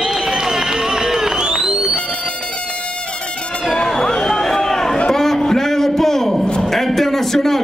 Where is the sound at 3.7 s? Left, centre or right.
Centre.